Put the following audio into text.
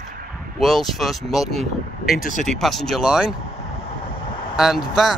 World's first modern intercity passenger line. And that